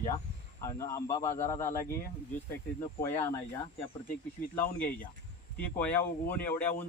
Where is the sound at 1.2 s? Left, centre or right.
Left.